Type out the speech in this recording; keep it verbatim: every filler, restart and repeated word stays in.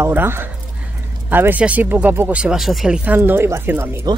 Ahora, a ver si así poco a poco se va socializando y va haciendo amigos.